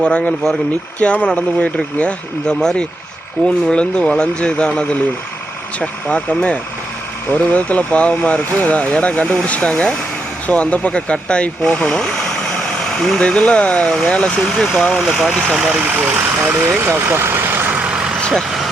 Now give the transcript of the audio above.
போகிறாங்கன்னு பாருங்கள். நிற்காமல் நடந்து போயிட்டுருக்குங்க. இந்த மாதிரி கூன் விழுந்து வளைஞ்சு இதானதுலேயும் ச்சே, பார்க்கமே ஒரு விதத்தில் பாவமாக இருக்குது. இடம் கண்டுபிடிச்சிட்டாங்க. ஸோ அந்த பக்கம் கட்டாகி போகணும். இந்த இதில் வேலை செஞ்சு பாவம் அந்த பாட்டி சம்பாதிக்க போகுது. அப்படியே அப்பா ச்சே.